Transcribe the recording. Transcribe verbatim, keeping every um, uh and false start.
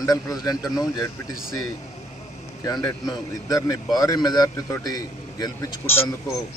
Mandal ప్రెసిడెంట్ను, ZPTC క్యాండిడేట్ను ఇద్దరిని భారీ మెజార్టీతోటి గెలిపించుకుంటందుకు.